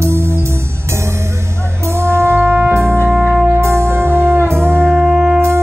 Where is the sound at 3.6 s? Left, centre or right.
Right.